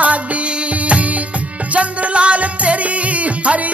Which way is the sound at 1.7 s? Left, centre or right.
Right.